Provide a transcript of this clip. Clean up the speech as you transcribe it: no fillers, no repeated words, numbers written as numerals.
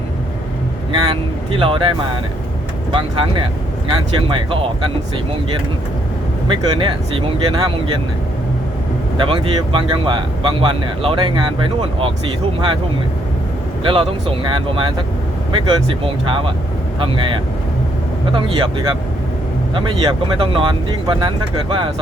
งานที่เราได้มาเนี่ย บางครั้งเนี่ย งานเชียงใหม่เขาออกกัน4 โมงเย็น ไม่เกินเนี้ย4 โมงเย็น5 โมงเย็นเนี่ย แต่บางทีบางจังหวะบางวันเนี่ยเราได้งานไปนู่นออก4 ทุ่ม5 ทุ่มเนี่ย แล้วเราต้องส่งงานประมาณสักไม่เกิน10 โมงเช้าอะทำไงอะ ก็ต้องเหยียบสิครับ ถ้าไม่เหยียบก็ไม่ต้องนอนยิ่งวันนั้นถ้าเกิดว่า